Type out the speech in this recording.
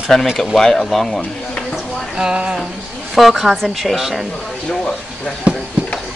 Trying to make it white, a long one. Full concentration. You know what? You can actually drink the water.